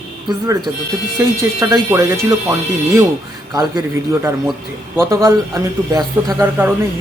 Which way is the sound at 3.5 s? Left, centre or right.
Centre.